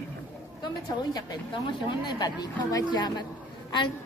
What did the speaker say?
讲欲带阮食便当，我想讲那12块我食嘛，啊。